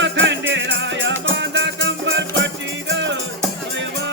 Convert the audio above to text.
खंडेराया बांधा कंबर पट्टी ग.